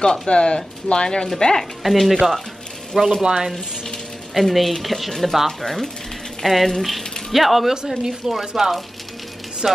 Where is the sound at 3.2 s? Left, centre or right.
Right.